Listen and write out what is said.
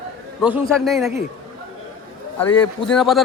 রসুন শাক নেই নাকি? আর এই পুদিনা পাতা।